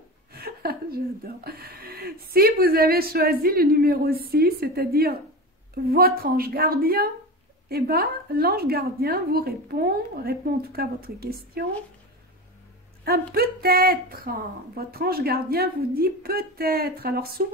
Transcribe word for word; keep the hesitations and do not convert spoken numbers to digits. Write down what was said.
J'adore. Si vous avez choisi le numéro six, c'est-à-dire votre ange gardien, eh ben, l'ange gardien vous répond, répond en tout cas à votre question. Un peut-être. Votre ange gardien vous dit peut-être. Alors souvent,